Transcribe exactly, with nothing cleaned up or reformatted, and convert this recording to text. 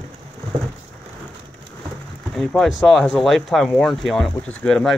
And you probably saw it has a lifetime warranty on it, which is good. I'm not